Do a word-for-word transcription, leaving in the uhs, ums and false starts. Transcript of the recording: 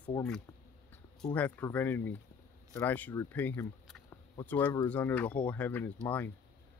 For me? Who hath prevented me, that I should repay him? Whatsoever is under the whole heaven is mine.